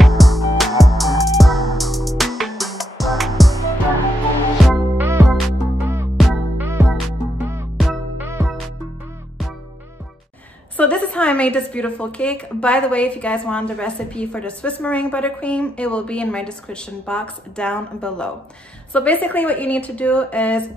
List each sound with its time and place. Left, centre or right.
0.0 s music: centre
4.6 s music: centre
10.8 s a sound: centre
11.7 s a woman's voice: centre